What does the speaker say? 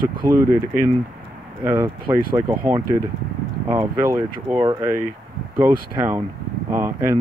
Secluded in a place like a haunted village or a ghost town, and